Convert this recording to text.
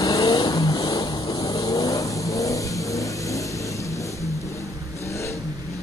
(no speech)